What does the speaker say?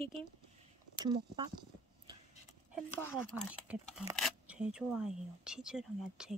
튀김, 주먹밥, 햄버거 맛있겠다. 제일 좋아해요. 치즈랑 야채.